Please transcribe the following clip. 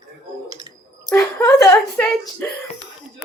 To je seč.